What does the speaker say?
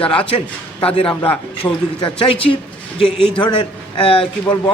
যারা আছেন তাদের আমরা সহযোগিতা চাইছি যে এই ধরনের কি বলবো।